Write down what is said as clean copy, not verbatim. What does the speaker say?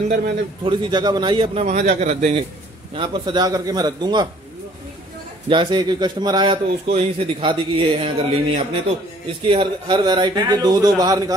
अंदर मैंने थोड़ी सी जगह बनाई है अपना, वहां जाकर रख देंगे। यहाँ पर सजा करके मैं रख दूंगा। जैसे कोई कस्टमर आया तो उसको यहीं से दिखा दी कि ये है, अगर लेनी है आपने तो। इसकी हर वैरायटी के दो दो बाहर निकाल।